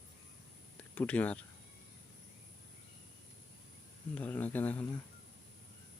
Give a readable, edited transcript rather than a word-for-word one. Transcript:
পুঁটি মার ধরে না কেন এখনো?